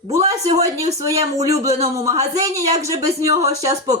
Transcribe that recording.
Була сьогодні в своєму улюбленому магазині, як же без нього, щас.